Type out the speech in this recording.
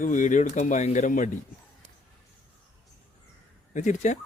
Video എടുക്കാൻ ഭയങ്കര മടി. ചിരിച്ചാ?